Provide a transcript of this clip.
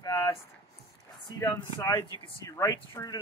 Fast. See down the sides, you can see right through to